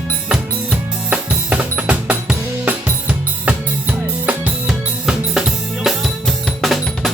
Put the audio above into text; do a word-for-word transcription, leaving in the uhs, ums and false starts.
(no speech)